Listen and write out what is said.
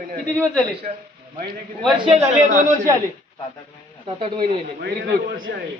किती दिवस झाले? वर्ष झाले, 2 वर्ष आले, 7-8 महिने झाले. Very good.